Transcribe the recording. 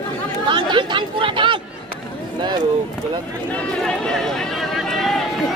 टान टान टान पूरा टान। नहीं वो गलत।